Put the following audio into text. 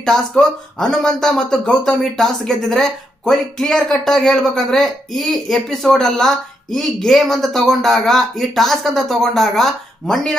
Task Hanumantha ಮತ್ತು Gautami task ಗೆದ್ದಿದ್ರೆ. Clear cut ಆಗಿ ಹೇಳ್ಬೇಕಂದ್ರೆ ಈ ಎಪಿಸೋಡ್ ಅಲ್ಲ, ಈ ಗೇಮ್ ಅಂತ ತಗೊಂಡಾಗ, ಈ ಟಾಸ್ಕ್ ಅಂತ ತಗೊಂಡಾಗ ಮಣ್ಣಿನ.